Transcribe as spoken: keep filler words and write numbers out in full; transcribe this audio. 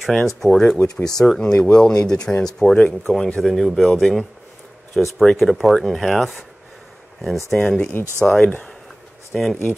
Transport it, which we certainly will need to transport it going to the new building. Just break it apart in half and stand each side, stand each.